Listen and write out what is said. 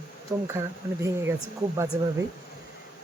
একদম খারাপ, মানে ভেঙে গেছে খুব বাজেভাবেই।